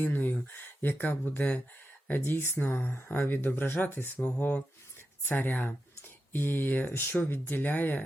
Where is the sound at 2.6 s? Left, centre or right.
Left.